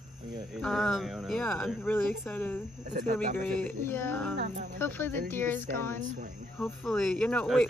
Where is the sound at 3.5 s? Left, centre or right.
Centre.